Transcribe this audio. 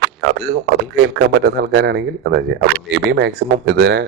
അതും കേൾക്കാൻ പറ്റാത്ത ആൾക്കാരാണെങ്കിൽ എന്താ ചെയ്യുക? അപ്പം may be maximum ഇതിനെ.